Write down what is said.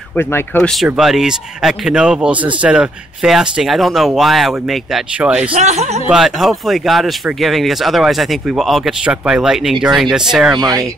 With my coaster buddies at Knoebels instead of fasting. I don't know why I would make that choice, but hopefully God is forgiving, because otherwise I think we will all get struck by lightning during this ceremony.